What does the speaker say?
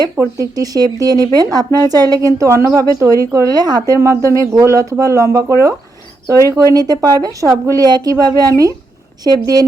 প্রত্যেকটি শেপ দিয়ে নেবেন। আপনারা চাইলে কিন্তু অন্যভাবে তৈরি করলে হাতের মাধ্যমে গোল অথবা লম্বা করেও তৈরি করে নিতে পারবেন। সবগুলি একইভাবে আমি শেপ দিয়ে।